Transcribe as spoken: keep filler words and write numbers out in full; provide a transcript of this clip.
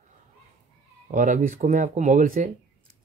और अब इसको मैं आपको मोबाइल से।